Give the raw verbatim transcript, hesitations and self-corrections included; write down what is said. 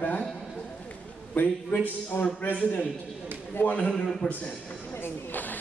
Back, but it fits our president one hundred percent.